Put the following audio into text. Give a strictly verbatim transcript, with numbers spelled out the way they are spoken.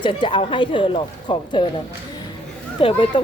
ฉันจะเอาให้เธอหรอกของเธอนะ เธอไม่ต้อง